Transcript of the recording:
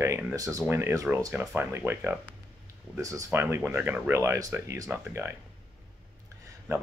Okay, and this is when Israel is going to finally wake up. This is finally when they're going to realize that he's not the guy. Now,